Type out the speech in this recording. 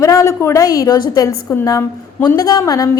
వివరాలు కూడా ఈరోజు తెలుసుకుందాం. ముందుగా మనం